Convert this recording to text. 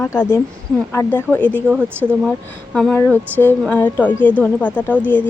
কাঁদে। আর দেখো এদিকেও হচ্ছে তোমার আমার হচ্ছে ইয়ে ধনে পাতাটাও দিয়ে।